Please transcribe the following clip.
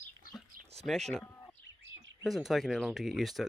Smashing it. It hasn't taken that long to get used to it.